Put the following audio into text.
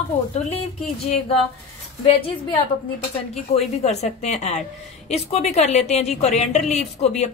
हो तो लीव कीजिएगा। वेजेस भी आप अपनी पसंद की कोई भी कर सकते हैं ऐड। इसको भी कर लेते हैं जी, कोरिएंडर लीव्स को भी।